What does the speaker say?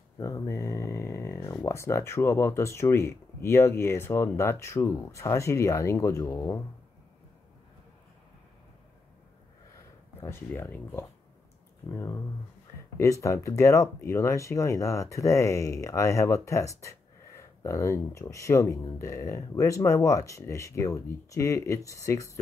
그 다음에 What's not true about the story? 이야기에서 not true, 사실이 아닌 거죠. 사실이 아닌 거. It's time to get up. 일어날 시간이다. Today I have a test. 나는 좀 시험이 있는데. Where's my watch? 내 시계 어디 있지? It's 6.